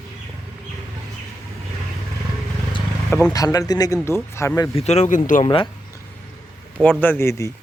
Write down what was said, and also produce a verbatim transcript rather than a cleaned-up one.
এবং ঠান্ডার দিনে কিন্তু ফার্মের ভিতরেও কিন্তু আমরা পর্দা দিয়ে দিই।